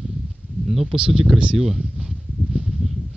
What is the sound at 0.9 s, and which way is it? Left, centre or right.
Speech, right.